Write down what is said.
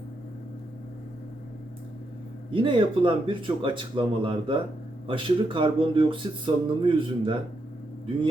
Yine yapılan birçok açıklamalarda aşırı karbondioksit salınımı yüzünden dünya